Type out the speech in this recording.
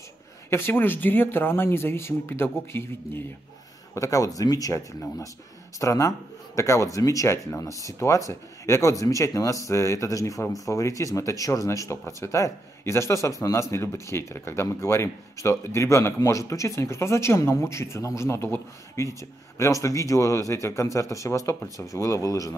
Я всего лишь директор, а она независимый педагог, ей виднее. Вот такая вот замечательная у нас страна, такая вот замечательная у нас ситуация, и такая вот замечательная у нас, это даже не фаворитизм, это черт знает что процветает. И за что, собственно, нас не любят хейтеры. Когда мы говорим, что ребенок может учиться, они говорят, а зачем нам учиться, нам же надо вот, видите. Потому что видео из этих концертов севастопольцев было выложено.